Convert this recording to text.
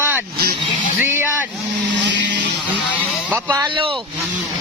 Zian. Mapalo.